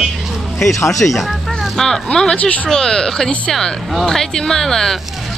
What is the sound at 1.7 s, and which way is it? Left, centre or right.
Speech, centre.